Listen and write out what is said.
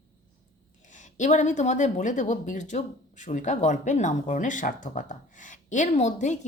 এবার আমি তোমাদের বলে দেব বীর্য শুল্কা গল্পের নামকরণের সার্থকতা। এর মধ্যেই।